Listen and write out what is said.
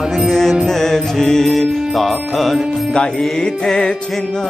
গেঁথেছি তখন গাহিতেছিল।